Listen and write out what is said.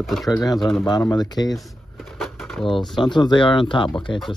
The treasure hunts are on the bottom of the case. Well, sometimes they are on top, okay? Just